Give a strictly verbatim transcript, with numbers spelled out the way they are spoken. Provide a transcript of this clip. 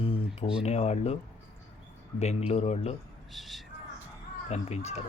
పూణే వాళ్ళు, బెంగళూరు వాళ్ళు కనిపించారు.